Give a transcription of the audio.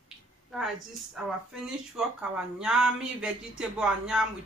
Guys, this is our finished work, our yummy vegetable and yam with.